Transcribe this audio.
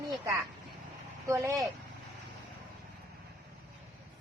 นี่กะตัวเลข